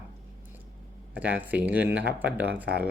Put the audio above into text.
อาจารย์สีเงินนะครับวัดดอนศาล